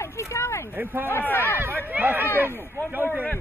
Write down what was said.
Keep going. And pass. Pass to Daniel. Go, Daniel.